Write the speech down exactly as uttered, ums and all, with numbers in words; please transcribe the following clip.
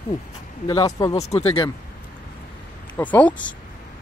Ooh, the last one was good again. Well, folks.